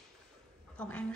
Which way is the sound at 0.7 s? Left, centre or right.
Centre.